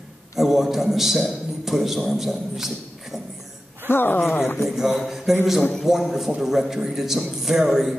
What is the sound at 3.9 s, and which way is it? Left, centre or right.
Speech, left.